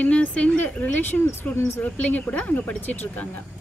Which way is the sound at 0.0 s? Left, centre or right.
Left.